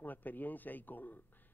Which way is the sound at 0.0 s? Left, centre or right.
Left.